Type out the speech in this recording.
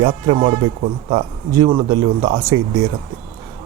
ಯಾತ್ರೆ ಮಾಡಬೇಕು ಅಂತ ಜೀವನದಲ್ಲಿ ಒಂದು ಆಸೆ ಇದ್ದೇ ಇರುತ್ತೆ.